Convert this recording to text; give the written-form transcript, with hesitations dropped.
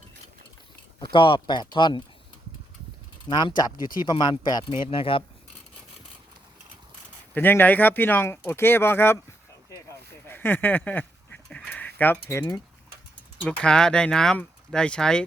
แล้วก็ 8 ท่อน น้ำจับอยู่ที่ประมาณ 8 เมตรนะครับ เป็นยังไงครับพี่น้อง โอเคบ่ครับ โอเคครับ โอเคครับ ครับเห็นลูกค้าได้น้ำได้ใช้